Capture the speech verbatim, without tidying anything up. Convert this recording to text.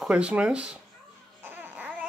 Christmas.